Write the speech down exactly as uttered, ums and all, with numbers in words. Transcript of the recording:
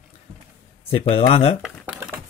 So இப்போ வாங்க.